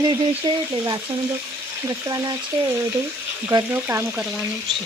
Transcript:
લીધી છે, એટલે વાસણ ઘસવાના છે, એ બધું ઘરનું કામ કરવાનું છે.